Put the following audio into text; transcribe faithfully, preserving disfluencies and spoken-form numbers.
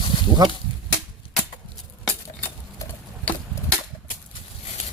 ดูครับ